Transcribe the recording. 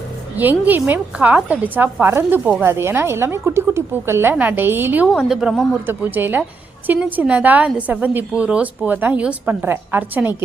எங்கேயுமே காத்தடிச்சா பறந்து போகாது. ஏன்னா எல்லாமே குட்டி குட்டி பூக்களில் நான் டெய்லியும் வந்து பிரம்மமுகூர்த்த பூஜையில் சின்ன சின்னதாக இந்த செவ்வந்தி பூ, ரோஸ் பூவை தான் யூஸ் பண்ணுறேன் அர்ச்சனைக்கு.